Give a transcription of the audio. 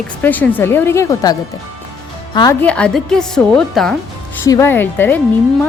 ಎಕ್ಸ್ಪ್ರೆಷನ್ಸಲ್ಲಿ ಅವರಿಗೆ ಗೊತ್ತಾಗುತ್ತೆ. ಹಾಗೆ ಅದಕ್ಕೆ ಸೋತ ಶಿವ ಹೇಳ್ತಾರೆ, ನಿಮ್ಮ